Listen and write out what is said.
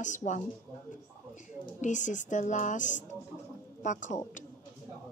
Last one. This is the last barcode.